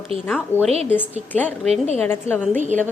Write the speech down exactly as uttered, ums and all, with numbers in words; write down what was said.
அப்படின்னா ஒரே டிஸ்ட்ரிக்டில் ரெண்டு இடத்துல வந்து இலவச.